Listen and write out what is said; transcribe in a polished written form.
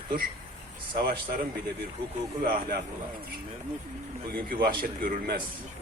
Savaşların bile bir hukuku ve ahlakı vardır. Bugünkü vahşet görülmez.